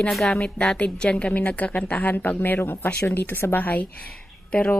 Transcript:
Ginagamit dati dyan kami nagkakantahan pag merong okasyon dito sa bahay. Pero